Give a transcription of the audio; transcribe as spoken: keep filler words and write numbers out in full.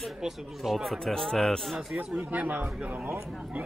To all protesters. U nas jest, u nich nie ma, wiadomo.